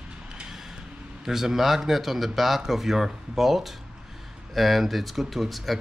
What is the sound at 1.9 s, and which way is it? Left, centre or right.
Speech, centre.